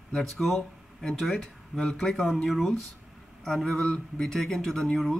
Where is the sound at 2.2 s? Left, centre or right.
Centre.